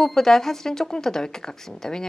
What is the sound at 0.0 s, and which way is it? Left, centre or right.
Speech, centre.